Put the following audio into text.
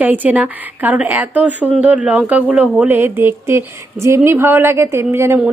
চাইছে না, কারণ এত সুন্দর লঙ্কাগুলো হলে দেখতে যেমনি ভালো লাগে তেমনি যেন মনে।